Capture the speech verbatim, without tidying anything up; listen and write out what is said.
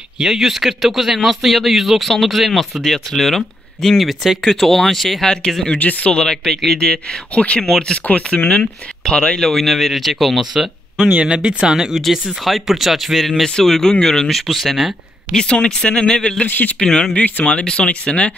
Ya yüz kırk dokuz elmaslı ya da yüz doksan dokuz elmaslı diye hatırlıyorum. Dediğim gibi tek kötü olan şey herkesin ücretsiz olarak beklediği Hockey Mortis kostümünün parayla oyuna verilecek olması. Bunun yerine bir tane ücretsiz Hypercharge verilmesi uygun görülmüş bu sene. Bir sonraki sene ne verilir hiç bilmiyorum. Büyük ihtimalle bir sonraki sene